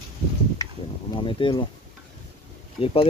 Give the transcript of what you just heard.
Bueno, vamos a meterlo. Y el padre.